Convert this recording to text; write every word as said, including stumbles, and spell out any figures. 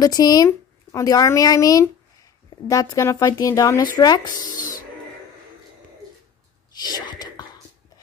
The team, on the army, I mean, that's gonna fight the Indominus Rex. Shut up.